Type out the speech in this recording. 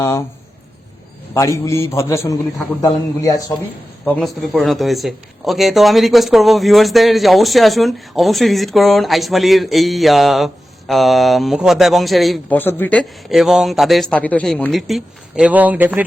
বাড়িগুলি, ভদ্রাসনগুলি, ঠাকুর দালানগুলি আজ সবই ভগ্নস্তূপে পরিণত হয়েছে। ওকে, তো আমি রিকোয়েস্ট করবো ভিউয়ার্সদের যে অবশ্যই আসুন, অবশ্যই ভিজিট করুন আইসমালির এই মুখোপাধ্যায় বংশের এই বসত ভিটে এবং তাদের স্থাপিত সেই মন্দিরটি, এবং ডেফিনেটলি।